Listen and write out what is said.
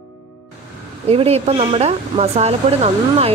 ഇവിടെ ഇപ്പം നമ്മുടെ മസാലപ്പൊടി നന്നായി.